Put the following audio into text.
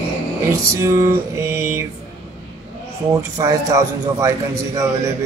It's a 4,000 to 5,000 of icons is available.